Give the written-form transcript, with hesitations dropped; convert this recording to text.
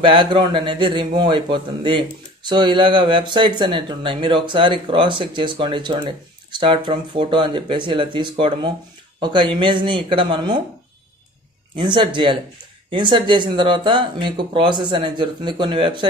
Background అనేది remove అయిపోతుంది. So ఇలాగా వెబ్సైట్స్ అనేవి ఉన్నాయి, మీరు ఒకసారి క్రాస్ చెక్ చేసుకోండి. చూడండి, start from photo అని చెప్పేసి ఇలా తీసుకోవడము, ఒక ఇమేజ్ని ఇక్కడ మనము ఇన్సర్ట్ చేయాలి. ఇన్సర్ట్ చేసిన తర్వాత మీకు ప్రాసెస్ అనేది జరుగుతుంది. కొన్ని వెబ్సైట్.